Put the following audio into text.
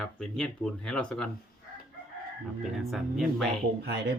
ครับ เป็นเฮียนปูนให้เราซะก่อนครับ เป็นจั่งซั้น เฮียนใหม่ บ่โปร่งภายได้